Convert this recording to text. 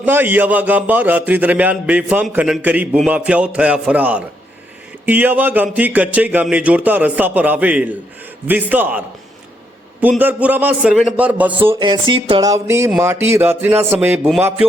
ઈયાવા ગામમાં રાત્રિ દરમિયાન બેફામ ખનન કરી ભૂમાફિયાઓ થયા ફરાર. ઈયાવા ગામથી કચ્છઈ ગામને જોડતા રસ્તા પર આવેલ વિસ્તાર પુંદરપુરામાં સર્વે નંબર 280 તળાવની માટી રાત્રિના સમયે ભૂમાફિયાઓ.